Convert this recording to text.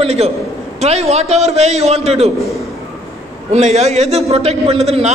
பண்ணிக்கோ. Try whatever way you want to do. உன்னை எது ப்ரொடெக்ட் பண்ணுதுன்னு.